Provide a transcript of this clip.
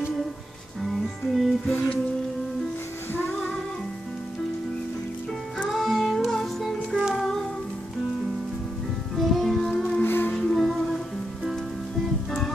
I see babies cry. I watch them grow. They'll learn much more than I.